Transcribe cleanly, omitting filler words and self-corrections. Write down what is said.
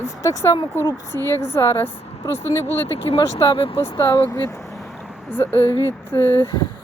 Так само корупції, як зараз. Просто не були такі масштаби поставок від